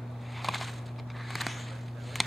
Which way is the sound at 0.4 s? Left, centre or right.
Centre.